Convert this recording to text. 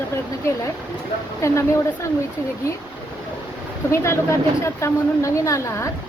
प्रयत्न केला आहे. त्यांना मी एवढं सांगू इच्छिते की तुम्ही तालुका अध्यक्ष आत्ता म्हणून नवीन आला आहात.